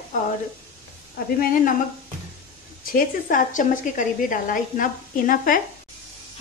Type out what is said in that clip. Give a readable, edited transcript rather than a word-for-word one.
और अभी मैंने नमक 6 से 7 चम्मच के करीब ही डाला है, इतना इनफ है।